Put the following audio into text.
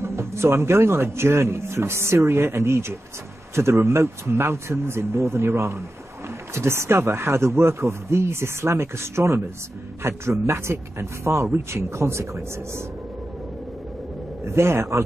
So I'm going on a journey through Syria and Egypt to the remote mountains in northern Iran to discover how the work of these Islamic astronomers had dramatic and far-reaching consequences. There I'll